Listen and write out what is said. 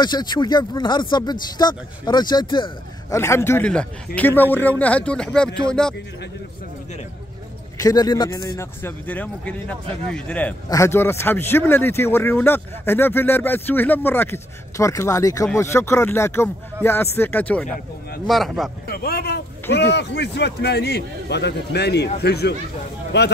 رجعت شوية من نهار صبت الشتاء، رجعت الحمد لله. كما ورونا هادو الحباب تونا. كاين اللي ناقص، كاين اللي ناقصه بدرهم وكاين اللي ناقصه بجوج دراهم. هادو راه صحاب الجملة اللي تيوريونا هنا في الأربعة السويهله مراكش. تبارك الله عليكم وشكرا لكم يا أصدقاء تونا. مرحبا. بابا خويا الزوا 80، بطاطا 80، خيزو.